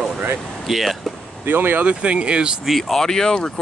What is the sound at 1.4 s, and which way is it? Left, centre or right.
Speech, right.